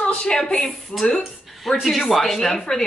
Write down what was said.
Champagne flutes were too skinny for the